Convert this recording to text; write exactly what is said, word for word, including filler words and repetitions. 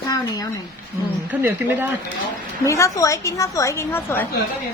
ข้าวเหนียวหน่อย ข้าวเหนียวกินไม่ได้ มีข้าวสวยกินข้าวสวยกินข้าวสวย